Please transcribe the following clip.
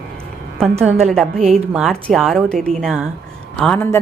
1975 మార్చి 6వ తేదీన ఆనంద.